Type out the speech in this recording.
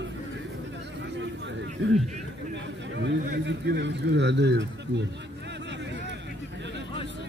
كده بتقول علي الكورة.